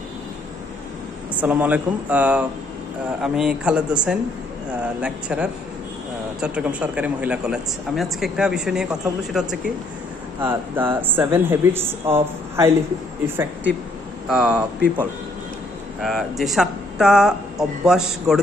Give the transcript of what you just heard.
আসসালামু আলাইকুম। আমি খালেদ হোসেন, লেকচারার, চট্টগ্রাম সরকারি মহিলা কলেজ। আমি আজকে একটা বিষয় নিয়ে কথা বলবো, সেটা হচ্ছে কি the seven habits of highly effective people, যে সাতটা অভ্যাস গড়ে।